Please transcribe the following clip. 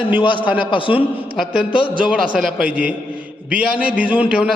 निवासस्थानापासून अत्यंत जवळ असायला पाहिजे. बियाणे भिजवून ठेवण्यास.